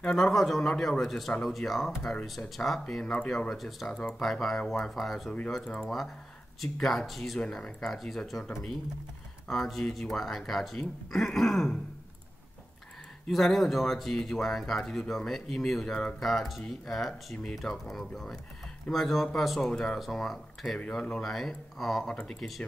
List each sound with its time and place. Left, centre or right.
0.0 s speech: centre
0.3 s speech: centre
1.6 s speech: left
2.2 s speech: centre
2.9 s speech: centre
3.5 s speech: centre
9.5 s speech: centre
13.3 s speech: centre
22.0 s speech: centre